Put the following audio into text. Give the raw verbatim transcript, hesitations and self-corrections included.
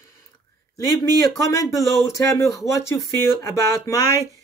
Leave me a comment below. Tell me what you feel about my